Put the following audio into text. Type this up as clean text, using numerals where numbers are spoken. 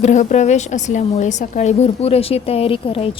गृहप्रवेश असल्यामुळे सकाळी भरपूर अशी तयारी करायची.